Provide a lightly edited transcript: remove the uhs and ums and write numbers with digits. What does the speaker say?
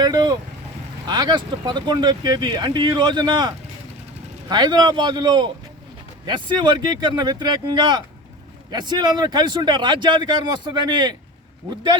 7 August 11వ తేదీ అంటే ఈ రోజున హైదరాబాదులో ఎస్సీ వర్గీకరణ వ్యతిరేకంగా ఎస్సీలందరూ కలిసి ఉంటే రాజ్యాధికారం వస్తుందని ఉద్దేశం.